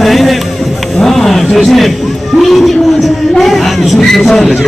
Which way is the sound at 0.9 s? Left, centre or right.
Centre.